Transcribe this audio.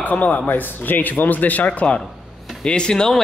Calma lá, mas, gente, vamos deixar claro. Esse não